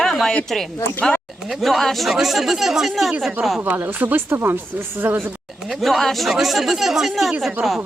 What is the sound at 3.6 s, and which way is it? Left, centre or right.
Speech, right.